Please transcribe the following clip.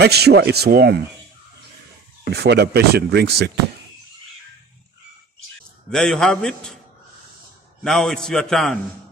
Make sure it's warm before the patient drinks it. There you have it. Now it's your turn.